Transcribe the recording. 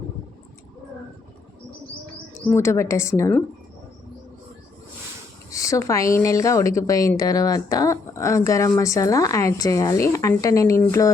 మూత పెట్టేస్తున్నాను. సో ఫైనల్గా ఉడికిపోయిన తర్వాత గరం మసాలా యాడ్ చేయాలి. అంటే నేను ఇంట్లో.